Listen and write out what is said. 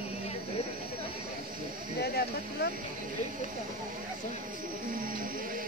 Udah dapat belum?